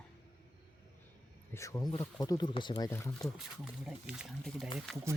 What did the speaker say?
এই সুড়ঙ্গটা কত দূর গেছে ভাই দেখান তো। সুড়ঙ্গটা এইখান থেকে ডাইরেক্ট পুকুরে।